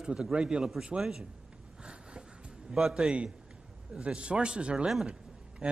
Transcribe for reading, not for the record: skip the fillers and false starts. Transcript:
With a great deal of persuasion. But the sources are limited.